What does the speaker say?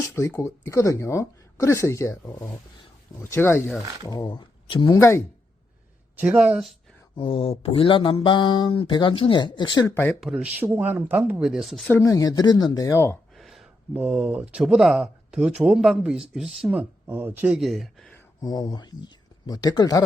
수도 있거든요. 그래서 이제 제가 이제 전문가인 제가 보일러 난방 배관 중에 엑셀 파이프를 시공하는 방법에 대해서 설명해 드렸는데요. 뭐 저보다 더 좋은 방법이 있으면 저에게 뭐 댓글 달아.